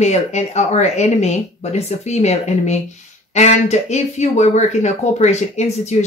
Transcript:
Female or an enemy, but it's a female enemy. And if you were working in a corporation institution,